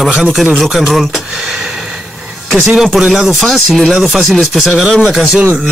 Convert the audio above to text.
Trabajando, que era el rock and roll, que se iban por el lado fácil. El lado fácil es pues agarrar una canción,